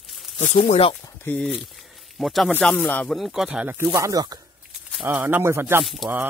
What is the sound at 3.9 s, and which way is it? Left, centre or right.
Speech, right.